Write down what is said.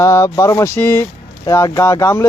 বারোমাসি গামলে।